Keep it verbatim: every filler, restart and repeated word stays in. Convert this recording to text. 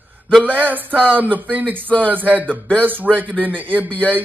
The last time the Phoenix Suns had the best record in the N B A